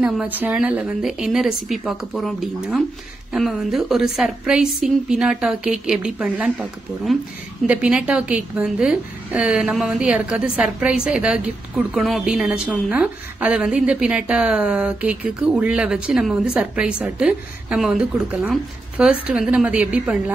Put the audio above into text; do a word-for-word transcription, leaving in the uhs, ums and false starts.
நம்ம சேனலில் வந்து என்ன ரெசிபி பார்க்க போகிறோம் அப்படின்னா, நம்ம வந்து ஒரு surprising pinata cake எப்படி பண்ணலான்னு பார்க்க போகிறோம். இந்த பினாட்டா கேக் வந்து நம்ம வந்து யாருக்காவது சர்ப்ரைஸாக ஏதாவது கிஃப்ட் கொடுக்கணும் அப்படின்னு நினச்சோம்னா அதை வந்து இந்த பினாட்டா கேக்குக்கு உள்ளே வச்சு நம்ம வந்து சர்ப்ரைஸ் ஆட்டு நம்ம வந்து கொடுக்கலாம். ஃபர்ஸ்ட் வந்து நம்ம அதை எப்படி பண்ணலாம்.